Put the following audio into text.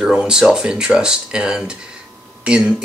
Their own self-interest, and in